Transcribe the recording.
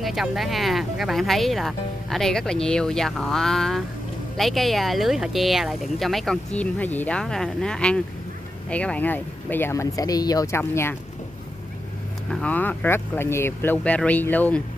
Ở trong đó ha, các bạn thấy là ở đây rất là nhiều và họ lấy cái lưới họ che lại đựng cho mấy con chim hay gì đó nó ăn. Đây các bạn ơi, bây giờ mình sẽ đi vô trong nha. Đó, rất là nhiều blueberry luôn.